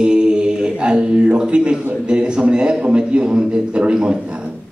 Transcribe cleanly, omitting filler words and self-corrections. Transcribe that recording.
A los crímenes de lesa humanidad cometidos durante el terrorismo de Estado.